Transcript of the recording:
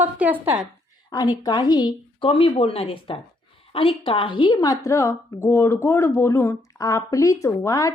वक्ते असतात आणि काही कमी बोलणारे असतात आणि काही मात्र गोड गोड बोलून आपलीच वाट.